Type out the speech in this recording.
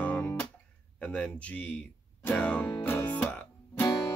And then G, down, slap.